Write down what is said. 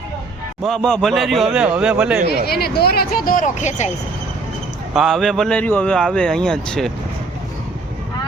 ભલે રહ્યું હવે, હવે ભલે રહ્યું. એને દોરો છો, દોરો ખેંચાય છે. હા, હવે ભલે રહ્યું, હવે આવે, અહીંયા જ છે.